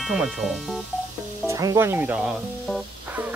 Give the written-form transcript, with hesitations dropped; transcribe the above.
엄청 많죠. 장관입니다.